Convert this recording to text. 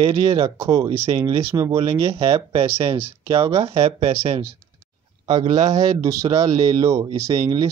धैर्य रखो, इसे इंग्लिश में बोलेंगे have patience. क्या होगा? Have patience. अगला है दूसरा ले लो, इसे इंग्लिश।